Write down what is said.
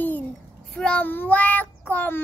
From Welcome.